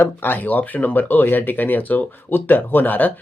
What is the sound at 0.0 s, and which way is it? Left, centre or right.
Speech, left.